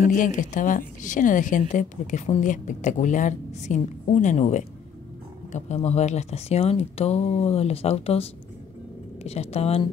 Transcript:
Un día en que estaba lleno de gente porque fue un día espectacular, sin una nube. Acá podemos ver la estación y todos los autos que ya estaban.